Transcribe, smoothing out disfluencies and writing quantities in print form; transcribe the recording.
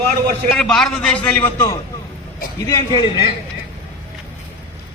ಹಲವಾರು ವರ್ಷಗಳ ಭಾರತ ದೇಶದಲ್ಲಿ ಇವತ್ತು ಇದೆ ಅಂತ ಹೇಳಿದ್ರೆ.